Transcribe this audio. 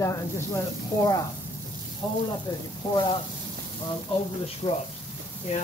Down and just let it pour out. Hold up as you pour it out over the shrubs.